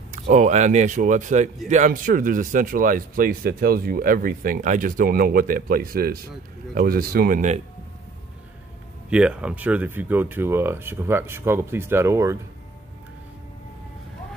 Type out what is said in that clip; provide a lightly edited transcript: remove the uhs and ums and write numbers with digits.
Oh, on the actual website? Yeah, I'm sure there's a centralized place that tells you everything. I just don't know what that place is. I was assuming that, yeah, I'm sure that if you go to chicagopolice.org.